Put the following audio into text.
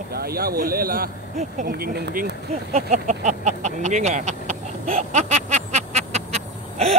Gaya boleh lah. Nungging-nungging. Nungging ah.